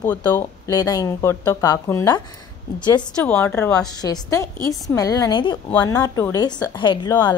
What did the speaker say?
షాంపూతో లేదా ఇంకోటితో కాకుండా just water wash చేస్తే ఈ స్మెల్ అనేది 1 or 2 days హెడ్లో.